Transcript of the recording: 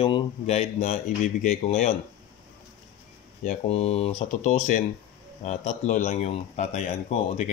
Yung guide na ibibigay ko ngayon. Kaya kung sa tutusin, tatlo lang yung tatayaan ko o di.